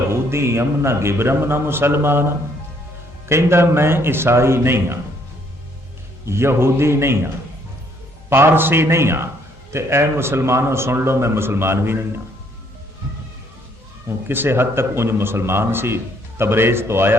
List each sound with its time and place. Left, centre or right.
0.1 s a man's voice: right
6.2 s a man's voice: right
8.3 s a man's voice: right
14.3 s a man's voice: right